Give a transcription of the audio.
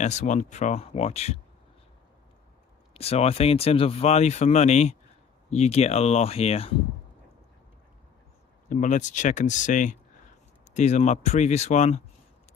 S1 Pro watch. So I think in terms of value for money, you get a lot here. But let's check and see. These are my previous one.